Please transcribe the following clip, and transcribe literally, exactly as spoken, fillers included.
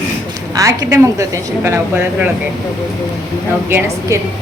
ಹಾಕಿದ್ದೆ ಮುಗ್ದತ್ತೆ ಶಿಲ್ಪ. ನಾವು ಬರೋದ್ರೊಳಗೆ ನಾವು ಗೆಣಸು.